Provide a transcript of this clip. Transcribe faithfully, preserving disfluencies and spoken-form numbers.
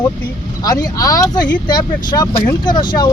होती आणि आजही त्यापेक्षा भयंकर अशा.